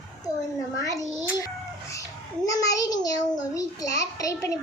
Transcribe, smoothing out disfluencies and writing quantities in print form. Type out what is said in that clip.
So இந்த மாதிரி நீங்கள் உங்கள் வீட்டில் ட்ரை பண்ணி.